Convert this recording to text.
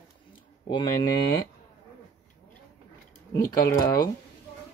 वो मैंने निकल रहा हूँ।